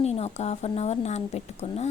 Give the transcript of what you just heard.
నేను ఒక half an hour నానబెట్టుకున్న.